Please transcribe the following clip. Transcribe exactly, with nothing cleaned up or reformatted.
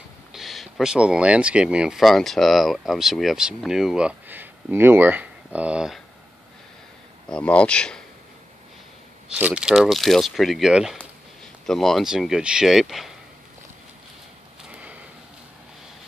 First of all, the landscaping in front, uh, obviously we have some new, uh, newer uh, uh, mulch. So the curb appeal's pretty good. The lawn's in good shape.